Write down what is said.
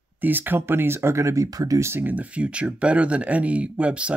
these companies are going to be producing in the future, better than any website.